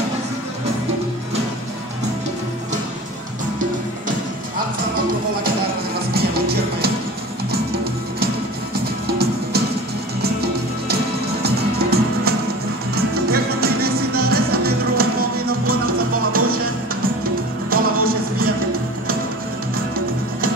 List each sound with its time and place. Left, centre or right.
6.1 s music: right
9.0 s music: right
17.6 s music: right